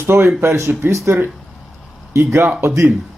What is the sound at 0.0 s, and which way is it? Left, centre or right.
Speech, right.